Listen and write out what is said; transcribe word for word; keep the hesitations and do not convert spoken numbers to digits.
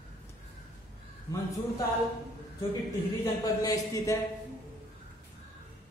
मंसूर ताल जो कि टिहरी जनपद में स्थित है।